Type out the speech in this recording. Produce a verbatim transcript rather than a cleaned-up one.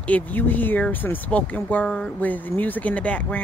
If you hear some spoken word with music in the background,